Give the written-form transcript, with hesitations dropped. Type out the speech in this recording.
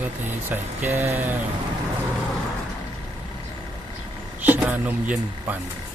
ก็เทใส่แก้ว ชานมเย็นปั่น